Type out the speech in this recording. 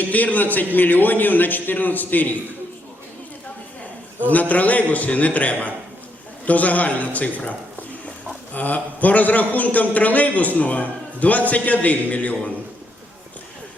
14 мільйонів на 14 рік. На тролейбуси не треба. То загальна цифра. По розрахункам тролейбусного 21 мільйон.